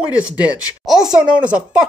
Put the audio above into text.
Ditch, also known as a